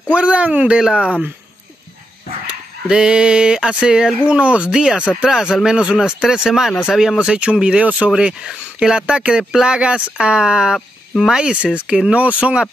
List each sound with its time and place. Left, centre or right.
0.1 s speech: right
0.7 s speech: centre
2.4 s speech: centre
7.2 s speech: right